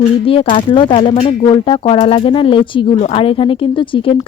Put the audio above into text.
ছুরি দিয়ে কাটলো, তাহলে মানে গোলটা করা লাগে না লেচিগুলো। আর এখানে কিন্তু চিকেন।